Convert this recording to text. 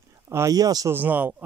А я осознал.